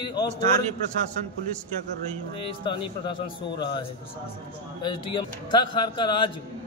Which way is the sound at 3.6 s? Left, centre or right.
Centre.